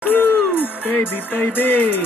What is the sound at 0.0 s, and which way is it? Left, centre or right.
Music, left.